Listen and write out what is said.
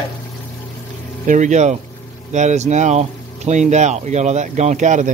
There we go. That is now cleaned out. We got all that gunk out of there.